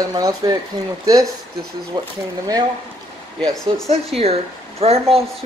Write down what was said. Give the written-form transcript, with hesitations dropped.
In my last video, it came with this. This is what came in the mail. Yeah, so it says here, Dragon Ball.